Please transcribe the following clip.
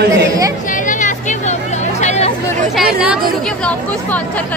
शैला व्यास के शैला गुरु के ब्लॉग को स्पॉन्सर।